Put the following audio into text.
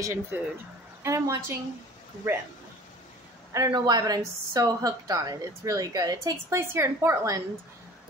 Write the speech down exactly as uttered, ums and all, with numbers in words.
Asian food. And I'm watching Grimm. I don't know why, but I'm so hooked on it. It's really good. It takes place here in Portland.